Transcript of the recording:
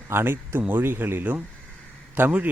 அனைத்து மொழிகளிலும் தமிழ்.